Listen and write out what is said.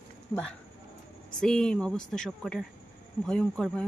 বাহ, সেম অবস্থা সব কটার, ভয়ঙ্কর ভয়ঙ্কর।